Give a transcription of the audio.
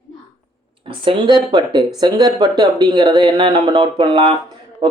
செங்கற்பட்டு. செங்கற்பட்டு அப்படிங்கிறத என்ன நம்ம நோட் பண்ணலாம்?